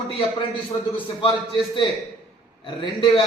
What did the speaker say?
Apprentice రద్దుకు సిఫారసు చేస్తే 2000.